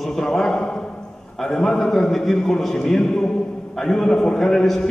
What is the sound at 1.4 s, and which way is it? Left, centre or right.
A man's voice, centre.